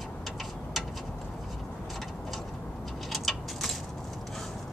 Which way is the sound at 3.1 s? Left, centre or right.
Centre.